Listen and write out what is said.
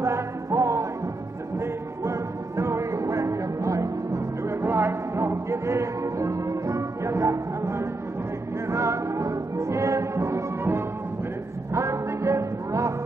That boy, it's a thing worth knowing when you fight. Do it right, don't give in. You got to learn to take it on the chin. When it's time to get rough.